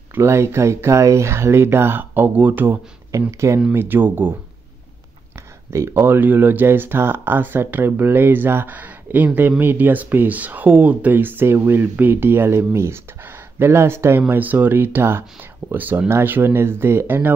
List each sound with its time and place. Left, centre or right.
0.1 s speech: right
3.1 s speech: right
3.7 s speech: right
5.7 s speech: right
5.9 s speech: right